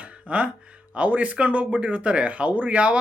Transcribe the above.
ಅವ್ರು ಇಸ್ಕೊಂಡು ಹೋಗ್ಬಿಟ್ಟಿರ್ತಾರೆ. ಅವ್ರು ಯಾವಾಗ.